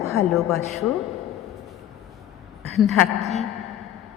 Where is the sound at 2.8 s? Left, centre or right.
Centre.